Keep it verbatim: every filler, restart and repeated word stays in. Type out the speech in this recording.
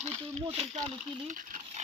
इथून मोटर चालू केली.